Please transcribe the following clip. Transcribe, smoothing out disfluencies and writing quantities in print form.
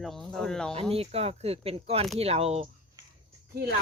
หลงโดนหลง อันนี้ก็คือเป็นก้อนที่เรา